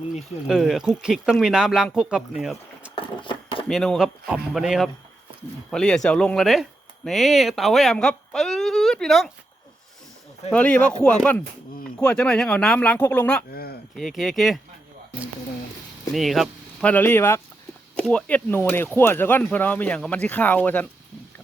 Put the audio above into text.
มันมีเครื่อง เออคุกคิกต้องมีน้ำล้างคุกครับนี่ครับ เมนูครับอ่อมวันนี้ครับพอลี่เสียวลงแล้วเด้นี่เต่าไว้แอมครับปื๊ดพี่น้อง พอลี่ว่าคั่วก่อน คั่วจังหน่อยยังเอาน้ำล้างคกลงเนาะ เออ โอเคโอเคโอเค นี่ครับพอลี่ว่า คั่วเอ็ดหนูนี่คั่วซะก่อนเพนเอาไม่อย่างกับมันสิข้าวว่าซั่น